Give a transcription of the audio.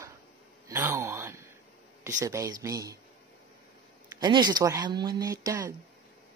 No one disobeys me. And this is what happened when they did.